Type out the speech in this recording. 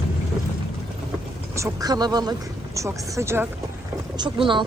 Çok kalabalık, çok sıcak, çok bunaltıcı.